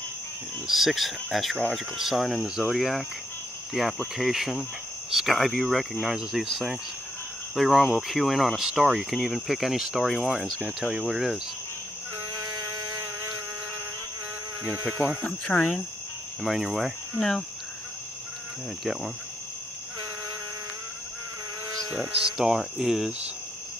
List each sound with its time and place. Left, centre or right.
0.7 s speech: centre
7.5 s speech: centre
15.0 s speech: centre
15.4 s speech: centre
16.4 s speech: centre
22.2 s speech: centre